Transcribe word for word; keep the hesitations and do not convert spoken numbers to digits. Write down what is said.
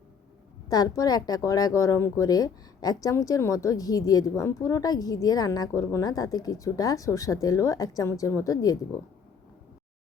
তারপর একটা কড়া গরম করে এক চামচের মতো ঘি দিয়ে দেবো। আমি পুরোটা ঘি দিয়ে রান্না করব না, তাতে কিছুটা সরষা তেলও এক চামচের মতো দিয়ে দিব।